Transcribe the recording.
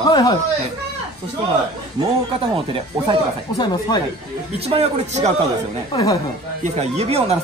はいはい。そしたらもう片方の手で押さえてください。押さえます。はい。一番はこれ違うカードですよね。はいはいはい。いいですか、指を鳴らす。